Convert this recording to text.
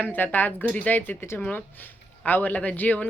आमचं आता आज घरी जायचंय, त्याच्यामुळं आवरलं आता जेवण.